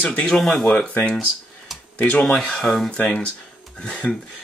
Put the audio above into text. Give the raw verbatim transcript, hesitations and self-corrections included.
So these are all my work things. These are all my home things. And then